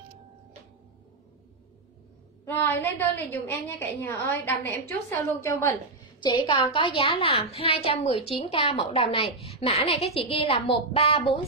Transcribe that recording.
Rồi lên đơn liền dùm em nha cả nhà ơi. Đầm này em chốt sale luôn cho mình. Chỉ còn có giá là 219k mẫu đầm này. Mã này các chị ghi là 1346.